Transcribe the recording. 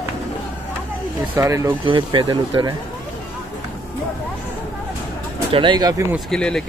ये सारे लोग जो है पैदल उतर रहे हैं। चढ़ाई काफ़ी मुश्किल है लेकिन।